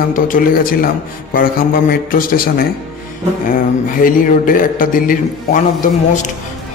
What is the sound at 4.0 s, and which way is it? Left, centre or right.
A man's voice, left.